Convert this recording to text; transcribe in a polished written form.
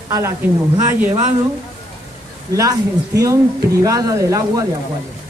A la que nos ha llevado la gestión privada del agua de Aqualia.